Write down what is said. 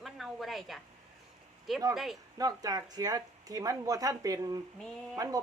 มันเน่าบ่ได้จ้ะ เก็บได้ นอกจากเสียที่มันบ่ทันเป็น แม่น มันบ่